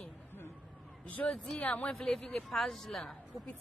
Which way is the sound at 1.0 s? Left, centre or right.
Left.